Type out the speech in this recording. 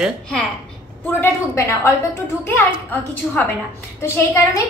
হ্যাঁ, পুরোটা ঢুকবে না, অল্প একটু ঢুকে আর কিছু হবে না। তো সেই কারণে।